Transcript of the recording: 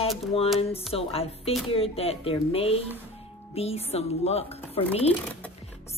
One, so I figured that there may be some luck for me.